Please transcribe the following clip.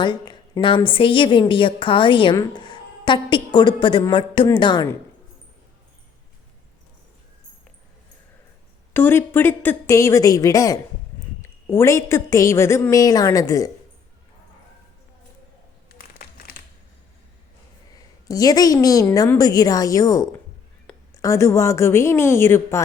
நாம் செய்ய வேண்டிய காரியம் தட்டி கொடுப்பது மட்டும்தான். துருப்பிடித்து தேய்வதை விட உழைத்து தேய்வது மேலானது. எதை நீ நம்புகிறாயோ அதுவாகவே நீ இருப்பாய்.